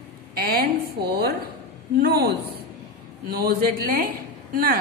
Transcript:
N for nose. Nose એટલે નાક.